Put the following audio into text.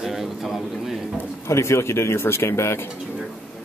They were able to come out with a win. How do you feel like you did in your first game back?